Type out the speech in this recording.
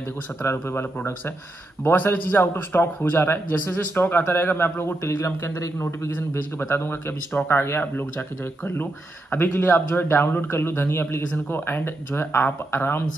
देखो 17 रुपये वाला प्रोडक्ट्स है। बहुत सारी चीज़ें out of stock हो जा रहा है। जैसे जैसे स्टॉक आता रहेगा मैं आप लोगों को टेलीग्राम के अंदर एक नोटिफिकेशन भेज के बता दूंगा कि अभी स्टॉक आ गया, आप लोग जाके जो है कर लो। अभी के लिए आप जो है डाउनलोड कर लो धनी एप्लीकेशन को एंड जो है आप आराम से।